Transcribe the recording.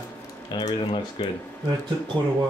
And everything looks good. That took quite a while.